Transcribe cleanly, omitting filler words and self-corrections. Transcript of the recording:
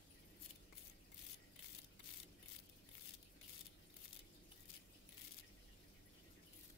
(no speech)